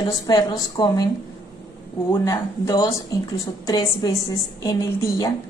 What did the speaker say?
Los perros comen una, dos e incluso tres veces en el día.